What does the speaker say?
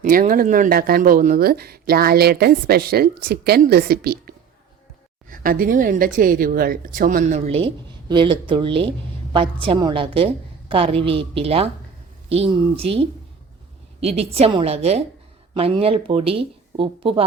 ഞങ്ങളിന്ന് ഉണ്ടാക്കാൻ പോകുന്നത് ലാലേട്ടൻ special chicken recipe. അതിനു വേണ്ട ചേരുവകൾ: ചുമന്നുള്ളി, വെളുത്തുള്ളി, പച്ചമുളക്, കറിവേപ്പില, ഇഞ്ചി, ഇടിച്ച മുളക്, മഞ്ഞൾപ്പൊടി, ഉപ്പ്.